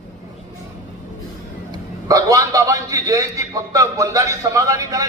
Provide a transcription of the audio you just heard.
भगवान बाबांची जयंती फक्त वंजारी समाजाने करायची.